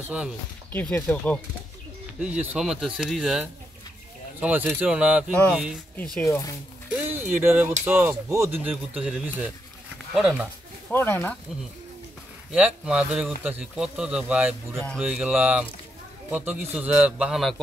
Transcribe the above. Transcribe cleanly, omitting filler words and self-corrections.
আমি কি ফেছো কও? এই যে সমাতে সেরি যায়, সমাজ ছিল না পিঙ্কি। কি সে? এই এটারে বুঝছো, বহুত দিন ধরে ঘুরতেছি রে, পিছে পড়ে না। পড়ে না। এক মাস ধরে ঘুরতেছি, কত যে ভাই বুড়ে লয়ে গেলাম, কত কিছু যে বাহানা।